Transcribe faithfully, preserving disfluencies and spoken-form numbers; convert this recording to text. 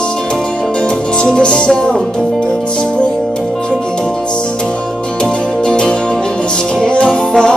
To the sound of bed spring crickets and this campfire.